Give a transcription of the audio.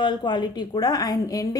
Quality కూడా. And ending.